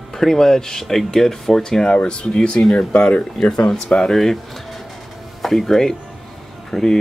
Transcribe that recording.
Pretty much a good 14 hours using your phone's battery. Pretty great. Pretty